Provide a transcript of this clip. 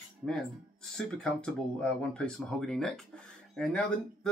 Man, super comfortable one-piece mahogany neck. And now the